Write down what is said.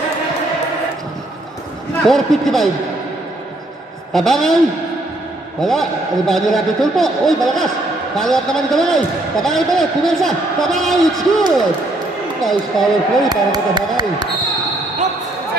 4:55. Tabangay. Wala. Rebound ni Raffy Tulfo. Uy, malakas. Follow up naman ni Tabangay. Tabangay pa rin. Pumersa. Tabangay, it's good. Nice power play para kay Tabangay.